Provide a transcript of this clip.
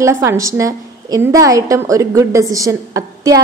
ഫംഗ്ഷന് എന്തായിട്ടും ഒരു good decision.